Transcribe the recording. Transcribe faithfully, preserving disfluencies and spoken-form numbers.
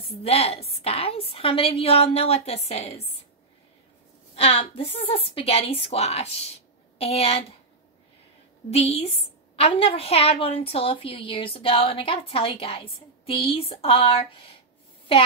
This, guys? How many of you all know what this is? Um, this is a spaghetti squash, and these, I've never had one until a few years ago, and I gotta tell you guys, these are